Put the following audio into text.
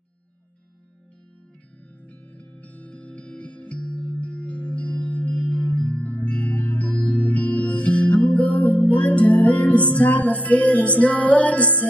I'm going under, and this time I feel there's no one to save.